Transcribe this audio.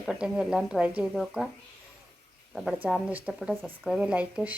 ഇഷ്ടപ്പെട്ടെങ്കിൽ എല്ലാം ട്രൈ ചെയ്ത് നോക്കുക. നമ്മുടെ ചാനൽ ഇഷ്ടപ്പെട്ട സബ്സ്ക്രൈബ്, ലൈക്ക്.